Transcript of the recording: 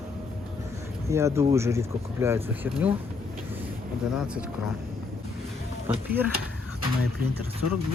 Я дуже рідко купляю цю херню. 11 крон. Папір. Хто має принтер, 42.